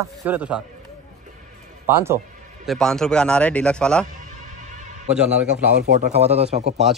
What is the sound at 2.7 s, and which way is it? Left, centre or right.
Speech, centre.